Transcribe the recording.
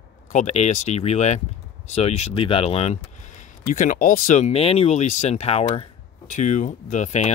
called the ASD relay, so you should leave that alone. You can also manually send power to the fan.